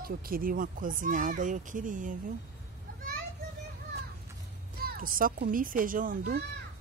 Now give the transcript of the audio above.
Que eu queria uma cozinhada, eu queria, viu? Eu só comi feijão andu.